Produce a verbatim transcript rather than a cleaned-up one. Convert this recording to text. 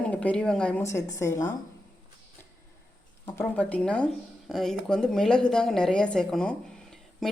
நீங்கள் பெரிய வெங்காயமும் சேர்த்து செய்யலாம். அப்புறம் பார்த்திங்கன்னா இதுக்கு வந்து மிளகு தாங்க நிறையா சேர்க்கணும்.